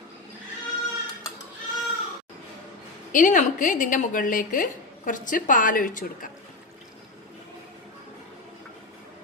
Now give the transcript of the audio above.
ഇനി നമുക്ക് ഇതിന്റെ മുകളിലേക്ക് കുറച്ച് പാലൊഴിച്ചു കൊടുക്കാം.